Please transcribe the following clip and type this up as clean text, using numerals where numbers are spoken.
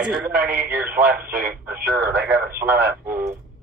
You're gonna need your swimsuit for sure. They got a swimming pool.